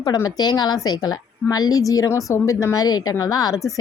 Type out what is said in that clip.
இப்போ நம்ம தேங்காய்லாம் சேர்க்கலை. மல்லி, ஜீரகம், சோம்பு இந்த மாதிரி ஐட்டங்கள் தான் அரைச்சி.